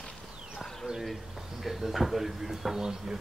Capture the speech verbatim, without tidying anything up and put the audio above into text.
Very, I think there's a very beautiful one here.